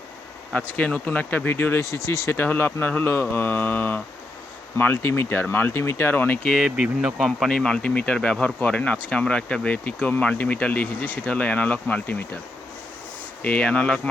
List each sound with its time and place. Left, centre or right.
0.5 s speech: centre
6.6 s speech: centre; by 12.4 s left
13.4 s speech: centre